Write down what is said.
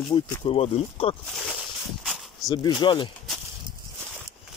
Будет такой воды. Ну как, забежали.